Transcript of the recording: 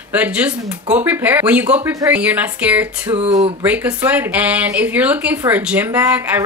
But just go prepare. When you go prepare, you're not scared to break a sweat. And if you're looking for a gym bag, I